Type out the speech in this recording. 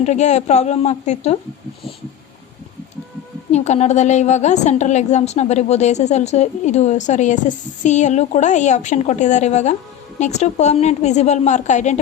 ಜನರಿಗೆ ಪ್ರಾಬ್ಲಮ್ ಆಗ್ತಿತ್ತು. ನೀವು ಕನ್ನಡದಲ್ಲೇ ಇವಾಗ ಸೆಂಟ್ರಲ್ ಎಕ್ಸಾಮ್ಸ್ನ ಬರಿಬೋದು. SSLC ಇದು, ಸಾರಿ, SSCಯಲ್ಲೂ ಕೂಡ ಈ ಆಪ್ಷನ್ ಕೊಟ್ಟಿದ್ದಾರೆ ಇವಾಗ. Next, permanent visible mark.